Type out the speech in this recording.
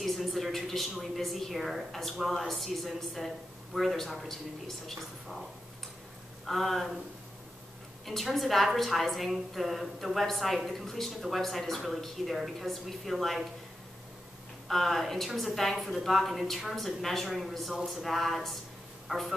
Seasons that are traditionally busy here, as well as seasons that where there's opportunities, such as the fall. In terms of advertising, the website, the completion of the website is really key there, because we feel like in terms of bang for the buck and in terms of measuring results of ads, our